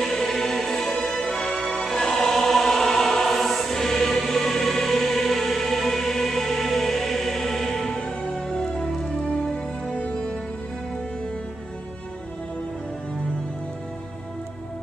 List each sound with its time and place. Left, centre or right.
0.0 s music: centre
9.8 s music: left